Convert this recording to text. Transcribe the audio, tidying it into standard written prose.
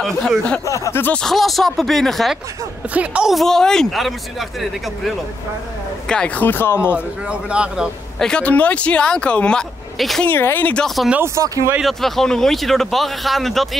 Dit was glashappen binnen, gek. Het ging overal heen. Daarom moesten jullie achterin, ik had bril op. Kijk, goed gehandeld. Oh, er is weer over nagedacht. Ik had hem nooit zien aankomen, maar ik ging hierheen. Ik dacht dan no fucking way dat we gewoon een rondje door de barren gaan en dat